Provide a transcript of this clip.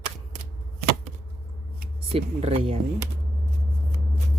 10 เหรียญ